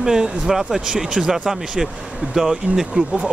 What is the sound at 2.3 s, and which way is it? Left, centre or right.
Speech, centre.